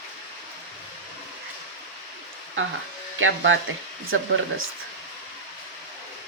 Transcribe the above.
आहा, क्या बात आहे, जबरदस्त.